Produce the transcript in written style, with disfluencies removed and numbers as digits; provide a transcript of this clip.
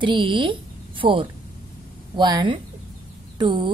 3 4 1 2.